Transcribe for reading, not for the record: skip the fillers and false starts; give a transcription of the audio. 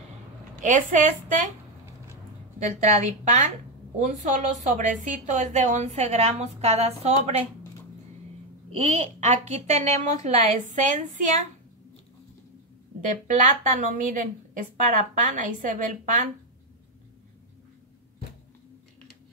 Es este del Tradipan, un solo sobrecito, es de 11 gramos cada sobre. Y aquí tenemos la esencia de plátano, miren, es para pan, ahí se ve el pan.